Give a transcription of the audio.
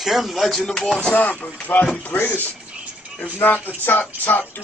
Kim, legend of all time, but probably the greatest, if not the top.